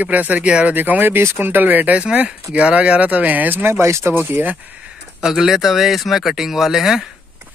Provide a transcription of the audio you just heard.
Pressure की harrow दिखाऊं, ये 20 कुंटल वेट है इसमें, 11-11 तवे हैं इसमें, 22 तवों की है। अगले तवे इसमें कटिंग वाले हैं।